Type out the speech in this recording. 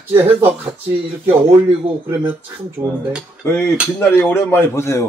같이 해서 같이 이렇게 어울리고 그러면 참 좋은데. 그 빛나리 오랜만에 보세요.